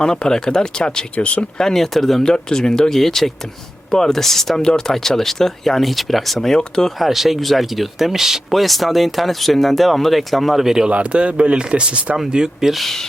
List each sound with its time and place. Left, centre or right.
0.0 s speech: centre
1.1 s speech: left
1.5 s speech: centre
6.8 s speech: centre
10.8 s speech: right
12.1 s speech: centre
12.6 s speech: centre